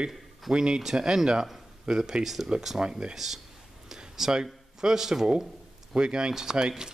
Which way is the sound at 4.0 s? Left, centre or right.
Centre.